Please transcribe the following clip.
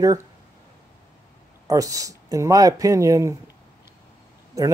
Are, in my opinion, they're